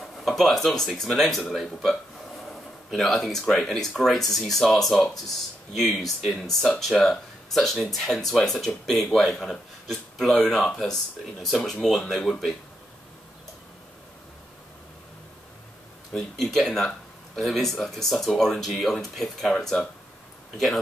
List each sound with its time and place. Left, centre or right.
0.0 s speech: centre
16.1 s speech: centre